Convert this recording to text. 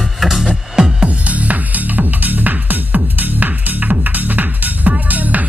I can be.